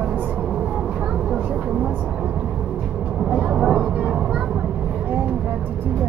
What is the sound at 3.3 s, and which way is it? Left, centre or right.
Vehicle, centre.